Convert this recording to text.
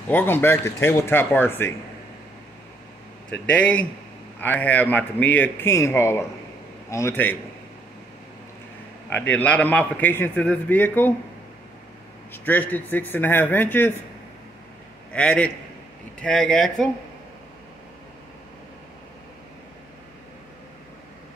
Welcome back to Tabletop RC. Today I have my Tamiya King Hauler on the table. I did a lot of modifications to this vehicle, stretched it 6.5 inches, added the tag axle.